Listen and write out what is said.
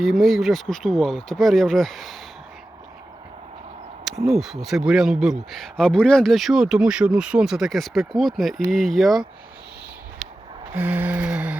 І ми їх вже скуштували. Тепер я вже, ну, оцей бурян уберу. А бурян для чого? Тому що, ну, сонце таке спекотне, і я.